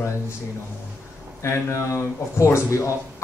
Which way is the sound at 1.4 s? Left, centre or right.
Left.